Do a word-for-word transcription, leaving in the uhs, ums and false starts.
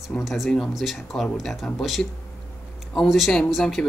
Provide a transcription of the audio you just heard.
منتظر این آموزش کاربردی حتما باشید. آموزش امروز هم که.